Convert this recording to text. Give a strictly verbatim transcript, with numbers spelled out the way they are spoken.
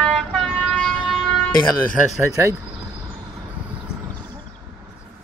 Ik had het steeds.